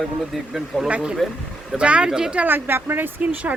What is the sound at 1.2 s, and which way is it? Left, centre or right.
Speech, centre.